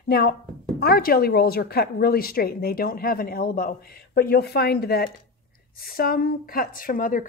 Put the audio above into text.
Now, our Jellyrolls are cut really straight and they don't have an elbow, but you'll find that some cuts from other